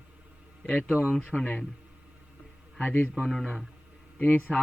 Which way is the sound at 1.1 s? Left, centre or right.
Centre.